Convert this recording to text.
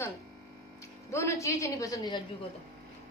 दोनों चीज नहीं पसंद है अज्जू को तो।